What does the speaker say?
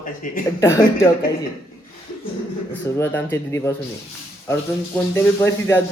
टोकायची. सुरुवात आमच्या दिदीपासून आहे. अर्जुन कोणत्या बी परिस्थितीत.